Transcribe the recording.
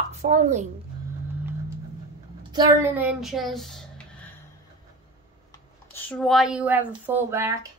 Falling. 3rd and inches. This is why you have a fullback.